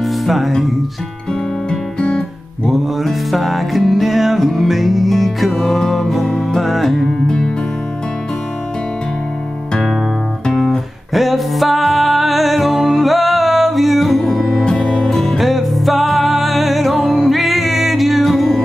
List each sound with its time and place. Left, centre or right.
0.0 s music: centre
1.7 s music: centre
2.7 s music: centre
6.2 s music: centre
6.6 s music: centre
10.5 s music: centre
15.3 s music: centre